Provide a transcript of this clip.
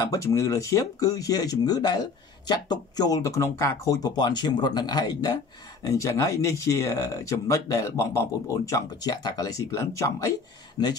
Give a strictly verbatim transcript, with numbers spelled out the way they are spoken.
តាមពិតជំងឺលើសឈាមគឺជាជំងឺដែលចាត់ទុកចូលទៅក្នុងការខូចប្រព័ន្ធឈាមរត់នឹងឯងណា។ អញ្ចឹងហើយនេះជាចំណុចដែលបងបងប្អូនប្អូនចង់បញ្ជាក់ថា Galaxy Plan ចំអីនៅ។